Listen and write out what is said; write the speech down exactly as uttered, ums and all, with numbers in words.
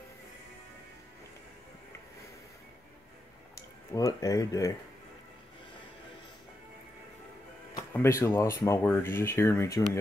What a day. I'm basically lost my words just hearing me chewing.